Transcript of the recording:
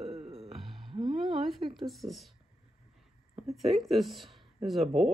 Oh, I think this is a boy.